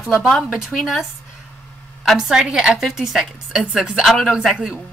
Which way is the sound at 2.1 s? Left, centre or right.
Centre.